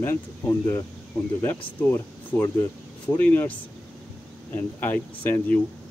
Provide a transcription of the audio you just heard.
On the web store for the foreigners, and I send you.